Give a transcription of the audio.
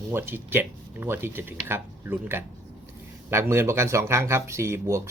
งวดที่ 7 งวดที่จะถึงครับลุ้นกัน หลักหมื่นบวกกัน 2 ครั้งครับ4บวก